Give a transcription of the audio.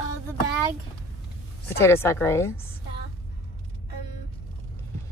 The bag. Potato sack rice. Yeah.